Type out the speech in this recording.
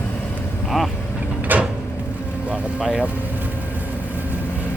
อ่ะ ว่ากันไปครับ